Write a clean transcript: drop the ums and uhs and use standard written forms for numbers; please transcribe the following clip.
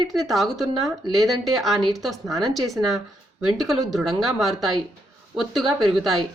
నీటిని తాగుతున్నా లేదంటే ఆ నీటితో స్నానం చేసినా వెంట్రుకలు దృఢంగా మారుతాయి, ఒత్తుగా పెరుగుతాయి.